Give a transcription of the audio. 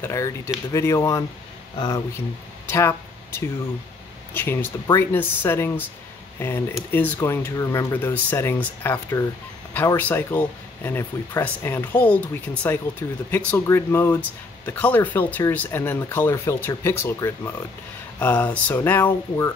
That I already did the video on. We can tap to change the brightness settings, and it is going to remember those settings after a power cycle. And if we press and hold, we can cycle through the PixelGrid modes, the color filters, and then the color filter pixel grid mode. So now we're